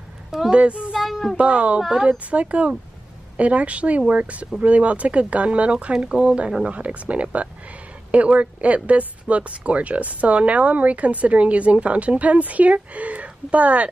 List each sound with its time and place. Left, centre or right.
0.5 s speech: right
0.9 s child singing: centre
1.3 s speech: right
1.8 s a woman's voice: centre
2.0 s speech: right